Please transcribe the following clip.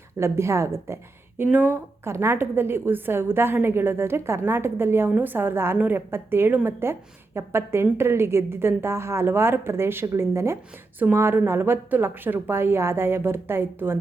ಲಭ್ಯ ಆಗುತ್ತೆ. ಇನ್ನು ಕರ್ನಾಟಕದಲ್ಲಿ ಉದಾಹರಣೆಗೆ ಹೇಳೋದಾದರೆ, ಕರ್ನಾಟಕದಲ್ಲಿ ಅವನು 1677 ಮತ್ತು 78ರಲ್ಲಿ ಗೆದ್ದಿದ್ದಂತಹ ಹಲವಾರು ಪ್ರದೇಶಗಳಿಂದಲೇ ಸುಮಾರು 40 ಲಕ್ಷ ರೂಪಾಯಿ ಆದಾಯ ಬರ್ತಾ ಇತ್ತು.